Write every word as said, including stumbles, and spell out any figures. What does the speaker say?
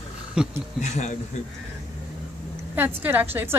That's good, actually. It's like.